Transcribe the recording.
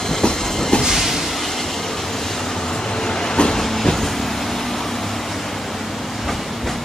(no speech)